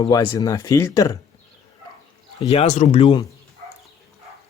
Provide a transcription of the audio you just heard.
Увазі на фільтр. Я зроблю.